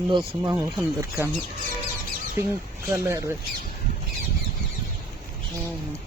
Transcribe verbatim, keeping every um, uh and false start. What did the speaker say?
சந்தோஷமாக உட்காந்துருக்காங்க. Pink colour.